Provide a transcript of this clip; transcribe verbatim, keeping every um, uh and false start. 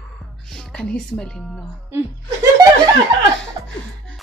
Can he smell him? No.